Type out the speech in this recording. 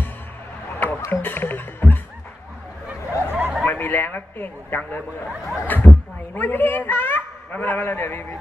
ไม่มีแรงแล้วเก่งจังเลยมึง ไหวไหม พี่คะ ไม่เป็นไรไม่เป็นไรเดี๋ยวพี่